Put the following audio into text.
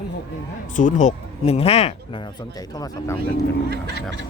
0615 นะครับ สนใจโทรมาสอบถามกันนะครับ